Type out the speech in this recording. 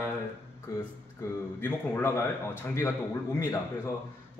그 리모컨 올라갈 장비가 또 옵니다. 그래서.